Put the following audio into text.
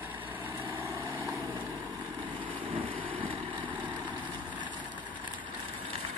(no speech)